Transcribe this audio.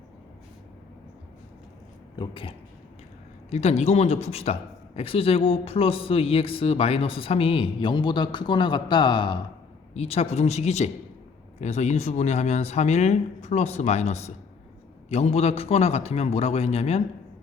이렇게. 일단 이거 먼저 풉시다. x제곱 플러스 2x 마이너스 3이 0보다 크거나 같다. 2차 부등식이지. 그래서 인수분해하면 3, 1 플러스 마이너스 0보다 크거나 같으면 뭐라고 했냐면